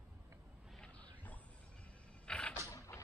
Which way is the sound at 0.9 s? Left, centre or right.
Left.